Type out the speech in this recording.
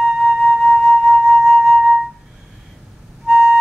(no speech)